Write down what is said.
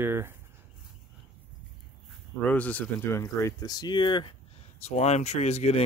Roses have been doing great this year. This lime tree is getting